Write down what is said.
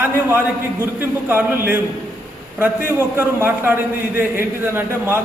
కానీ వారికి గుర్తింపు కార్డులు లేవు. ప్రతి ఒక్కరు మాట్లాడింది ఇదే, ఏంటిదనంటే మా